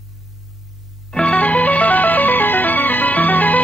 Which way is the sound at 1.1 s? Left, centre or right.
Left.